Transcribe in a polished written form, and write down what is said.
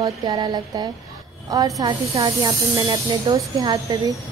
बहुत प्यारा लगता है। और साथ ही साथ यहाँ पे मैंने अपने दोस्त के हाथ पे भी।